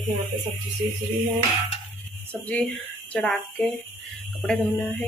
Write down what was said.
यहाँ पे सब्जी सीज रही है, सब्जी चढ़ा के कपड़े धोना है।